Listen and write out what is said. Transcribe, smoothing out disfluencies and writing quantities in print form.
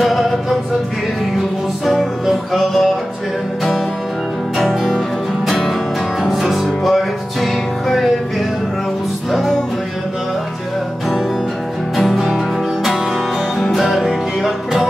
Там за дверью в узорном халате засыпает тихая Вера, усталая Надя. Далеки от